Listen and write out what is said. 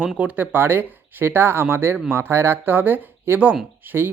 করতে পারে সেটা আমাদের মাথায় রাখতে হবে এবং সেই।